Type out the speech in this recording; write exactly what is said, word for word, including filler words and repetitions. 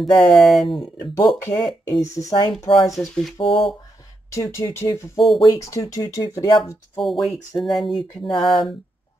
Then book it is the same price as before, two two two for four weeks, two two two for the other four weeks, and then you can um,